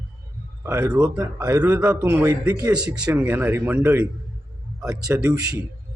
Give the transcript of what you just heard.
आयुर्वेदातून वैद्यकीय शिक्षण घेणारी मंडळी आजच्या दिवशी.